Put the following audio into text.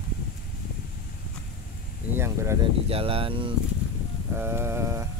Ini yang berada di jalan.